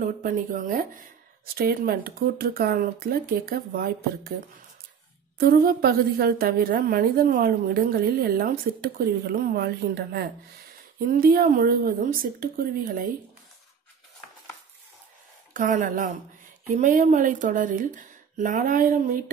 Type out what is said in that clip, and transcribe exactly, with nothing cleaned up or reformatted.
Note பண்ணிக்கோங்க. Statement கூற்று காரணத்தில் கேட்க வாய்ப்பு இருக்கு. துருவ பகுதிகள் தவிர மனிதன் வாழும் இடங்களில் எல்லாம் சிட்டுக்குருவிகளும் வாழ்கின்றன. இந்தியா முழுவதும் சிட்டுக்குருவிகளை காணலாம். இமயமலை தொடரில் நாலாயிரம் மீட்டர்.